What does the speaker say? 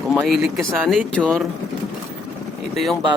Kung mahilig ka sa nature, ito yung